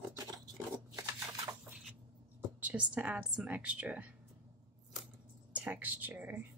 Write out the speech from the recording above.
Just to add some extra texture.